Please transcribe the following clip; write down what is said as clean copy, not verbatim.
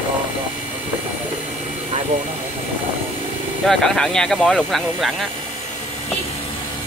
Hai vô nó. Cho cẩn thận nha, cái bo lủng lẳng lủng lẳng á.